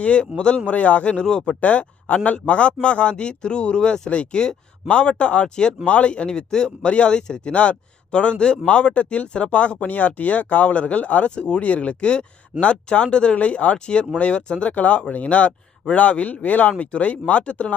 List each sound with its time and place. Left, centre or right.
0.0 s speech: left
0.8 s speech: left
1.5 s speech: left
13.3 s speech: left
14.7 s speech: left